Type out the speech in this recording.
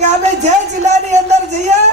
અમે જે જિલ્લાની અંદર જઈએ.